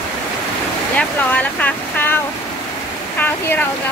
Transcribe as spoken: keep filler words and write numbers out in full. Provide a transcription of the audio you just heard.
เรียบร้อยแล้วค่ะ ข้าว ข้าวที่เราจะ